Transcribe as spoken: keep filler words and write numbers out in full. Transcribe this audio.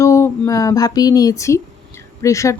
ভাপিয়ে নিয়েছি প্রেশার।